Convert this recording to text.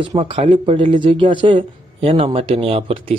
ખાલી પડેલી જગ્યા છે એના માટેની આ ભરતી.